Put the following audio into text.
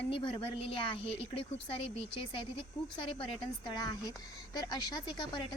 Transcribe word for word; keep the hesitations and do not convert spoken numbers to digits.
भरभरलेली आहे. इकडे खूप सारे बीचेस आहेत, इथे खूप सारे पर्यटन स्थळं आहेत. तर अशाच एका पर्यटन.